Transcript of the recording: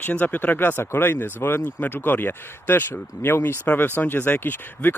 Księdza Piotra Glasa, kolejny zwolennik Medjugorje, też miał mieć sprawę w sądzie za jakieś